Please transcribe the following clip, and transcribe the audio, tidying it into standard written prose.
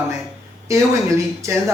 မယ်။ ဧဝံဂေလိကျမ်းစာ